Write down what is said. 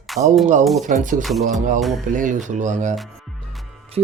அவங்க அவங்க ஃப்ரெண்ட்ஸுக்கு சொல்லுவாங்க, அவங்க பிள்ளைங்களுக்கு சொல்லுவாங்க.